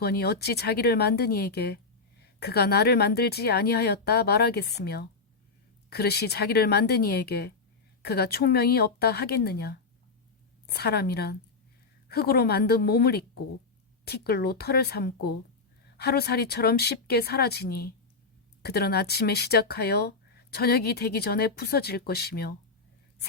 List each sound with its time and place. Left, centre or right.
0.0 s speech: left